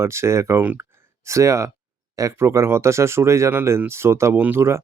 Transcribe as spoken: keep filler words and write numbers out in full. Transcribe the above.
পারছে অ্যাকাউন্ট। শ্রেয়া, এক প্রকার হতাশার সুরেই জানালেন শ্রোতা বন্ধুরা।